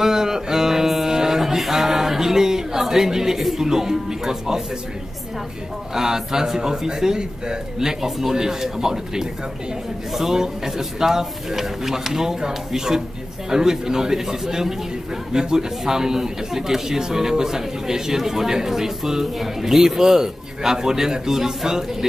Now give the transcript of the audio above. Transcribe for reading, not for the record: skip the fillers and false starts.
Train delay is too long because of transit officer lack of knowledge about the train. So as a staff, we must know we should always innovate the system. We put some application, for example, some application for them to refer. Refer. For them to refer.